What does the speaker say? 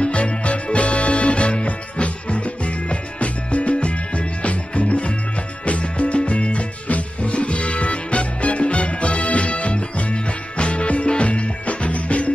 (no speech)